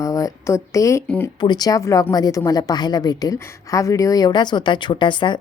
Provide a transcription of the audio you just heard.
तो ते पुढच्या व्लॉगमध्ये तुम्हाला पाहायला भेटेल. हा व्हिडिओ एवढाच होता छोटासा.